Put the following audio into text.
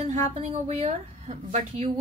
Happening over here, but you